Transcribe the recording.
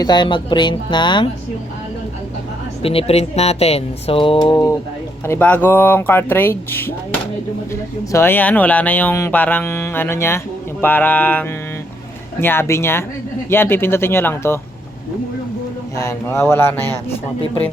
Tayo mag-print ng piniprint natin. So, panibagong cartridge. So, ayan, wala na yung parang ano niya, yung parang nyabi niya. Yan, pipindutin nyo lang to. Yan, mawawala na yan. So, magpiprint.